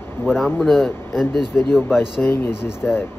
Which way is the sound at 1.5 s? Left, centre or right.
Left.